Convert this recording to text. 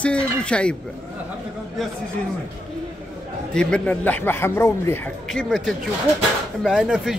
سي بوشعيب. ديما اللحمة حمراء ومليحه كما تتشوفوا معنا في.